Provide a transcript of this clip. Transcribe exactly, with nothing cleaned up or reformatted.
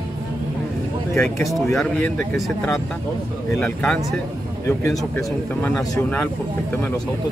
Que hay que estudiar bien de qué se trata, el alcance. Yo pienso que es un tema nacional porque el tema de los autos.